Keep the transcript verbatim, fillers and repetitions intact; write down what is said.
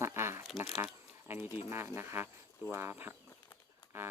ะอาดนะคะ อันนี้ดีมากนะคะ ตัวผัก